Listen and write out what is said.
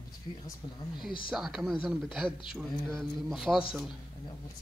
بتفيق غصب عنه. هي الساعة كمان يا زلمة بتهد شو المفاصل. أنا أول.